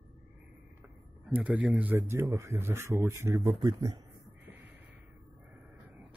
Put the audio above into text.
Вот один из отделов, я зашел, очень любопытный.